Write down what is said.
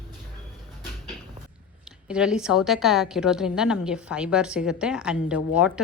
ಇದರಲ್ಲಿ ಸೌತೆಕಾಯಿ ಹಾಕಿರೋದ್ರಿಂದ ನಮಗೆ ಫೈಬರ್ ಸಿಗುತ್ತೆ ಆ್ಯಂಡ್ ವಾಟರ್.